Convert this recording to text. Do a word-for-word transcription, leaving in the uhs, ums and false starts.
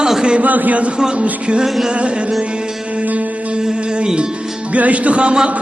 Eyvah, yazık olmuş köylere. Göçtük ama.